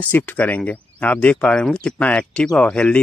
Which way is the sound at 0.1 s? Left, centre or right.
Left.